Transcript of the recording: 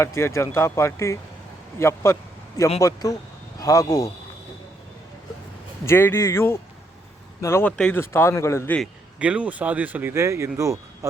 ಭಾರತೀಯ ಜನತಾ ಪಾರ್ಟಿ 80 ಹಾಗೂ JDU 45 ಸ್ಥಾನಗಳಲ್ಲಿ ಗೆಲುವು ಸಾಧಿಸಲಿದೆ ಎಂದು.